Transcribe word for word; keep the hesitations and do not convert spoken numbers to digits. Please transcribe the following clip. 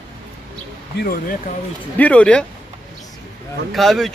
Bir euroya kahve içiyor. Bir euroya kahve.